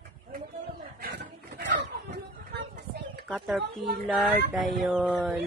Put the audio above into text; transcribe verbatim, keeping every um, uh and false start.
Caterpillar dayon.